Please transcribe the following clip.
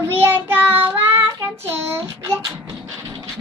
เวียนก็ว่ากันเถอะ